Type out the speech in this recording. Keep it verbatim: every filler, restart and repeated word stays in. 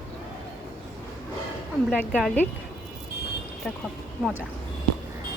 Black garlic, এটা খুব মজা।